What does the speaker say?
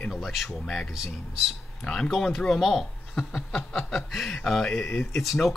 Intellectual magazines. Now, I'm going through them all. It's no